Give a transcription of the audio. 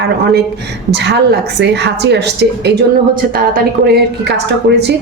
আর অনেক ঝাল লাগছে, হাঁচি আসছে, এই জন্য হচ্ছে তাড়াতাড়ি করে আর কি কাজটা করেছি।